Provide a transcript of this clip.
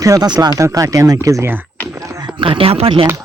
फिरत असला तर काट्या नक्कीच घ्या. काट्या पडल्या.